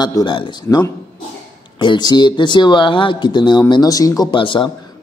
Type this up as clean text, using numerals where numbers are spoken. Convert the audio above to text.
Naturales, ¿no? El 7 se baja, aquí tenemos menos 5, pasa.